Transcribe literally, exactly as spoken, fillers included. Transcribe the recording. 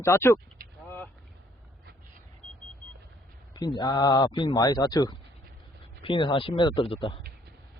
좌측. 핀, 아, 핀 많이 좌측. 핀에서 한 십 미터 떨어졌다.